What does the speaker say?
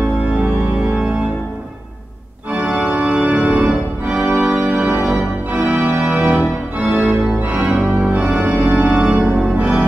(no speech)